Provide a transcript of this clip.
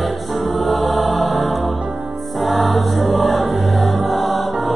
Chúa, sao Chúa lìa bỏ.